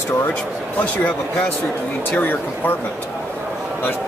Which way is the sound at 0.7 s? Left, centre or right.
Left.